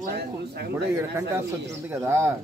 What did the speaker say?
ఇప్పుడు ఇక్కడ కంటి ఆసుపత్రి ఉంది కదా.